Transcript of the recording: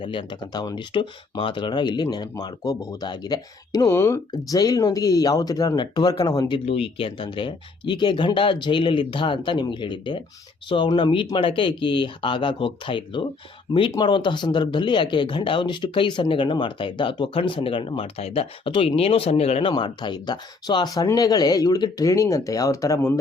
ಅಂತಕ್ಕಂಥ ಒಂದಿಷ್ಟು ಮಾತುಗಳನ್ನ ಇಲ್ಲಿ ನೆನಪು ಮಾಡ್ಕೋಬಹುದಾಗಿದೆ. ಇನ್ನು ಜೈಲಿನೊಂದಿಗೆ ಯಾವ ಥರದ ನೆಟ್ವರ್ಕನ್ನು ಹೊಂದಿದ್ಲು ಈಕೆ ಅಂತಂದರೆ, ಈಕೆ ಗಂಡ ಜೈಲಲ್ಲಿದ್ದ ಅಂತ ನಿಮ್ಗೆ ಹೇಳಿದ್ದೆ. ಸೊ ಅವನ್ನ ಮೀಟ್ ಮಾಡೋಕ್ಕೆ ಈಕೆ ಆಗಾಗ ಹೋಗ್ತಾ ಇದ್ಲು. ಮೀಟ್ ಮಾಡುವಂತಹ ಸಂದರ್ಭದಲ್ಲಿ ಆಕೆ ಗಂಡ ಒಂದಿಷ್ಟು ಕೈ ಸನ್ನೆಗಳನ್ನ ಮಾಡ್ತಾ ಇದ್ದ, ಅಥವಾ ಕಣ್ಣು ಸನ್ನೆಗಳನ್ನ ಮಾಡ್ತಾ ಇದ್ದ, ಅಥವಾ ಇನ್ನೇನೋ ಸನ್ನೆಗಳನ್ನು ಮಾಡ್ತಾ ಇದ್ದ. ಸೊ ಆ ಸನ್ನೆಗಳೇ ಇವಳಿಗೆ ಟ್ರೈನಿಂಗ್ ಅಂತ, ಯಾವ ಥರ ಮುಂದೆ.